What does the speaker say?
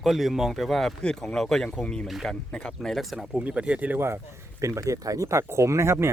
ก็ลืมมองไปว่าพืชของเราก็ยังคงมีเหมือนกันนะครับในลักษณะภูมิประเทศที่เรียกว่าเป็นประเทศไทยนี่ผักขมนะครับเนี่ย